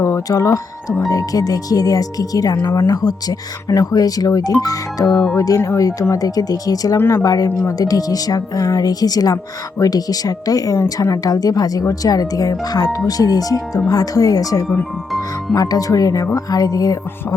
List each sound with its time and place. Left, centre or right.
0.3 s speech: left
6.9 s speech: left